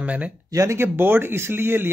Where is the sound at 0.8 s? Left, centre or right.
Right.